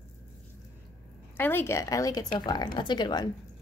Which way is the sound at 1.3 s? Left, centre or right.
Left.